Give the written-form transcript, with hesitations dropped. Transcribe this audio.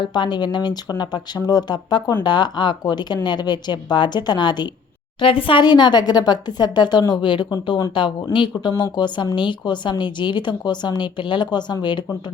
సంకల్పాన్ని విన్నవించుకున్న పక్షంలో తప్పకుండా ఆ కోరికను నెరవేర్చే బాధ్యత నాది. ప్రతిసారి నా దగ్గర భక్తి శ్రద్ధలతో నువ్వు వేడుకుంటూ ఉంటావు. నీ కుటుంబం కోసం, నీ కోసం, నీ జీవితం కోసం, నీ పిల్లల కోసం వేడుకుంటూ.